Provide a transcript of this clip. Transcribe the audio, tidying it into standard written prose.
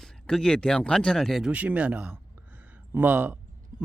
거기에 대한 관찰을 해 주시면은 뭐.